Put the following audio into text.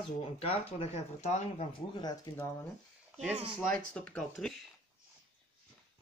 Zo een kaart waar je vertalingen van vroeger uit kunt halen. Hè. Ja. Deze slide stop ik al terug.